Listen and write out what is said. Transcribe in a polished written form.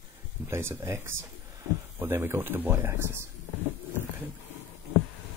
in place of x, well then we go to the y-axis. Okay.